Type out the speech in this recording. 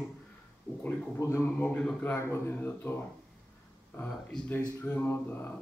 Ukoliko budemo mogli do kraja godine da to izdejstvujemo, da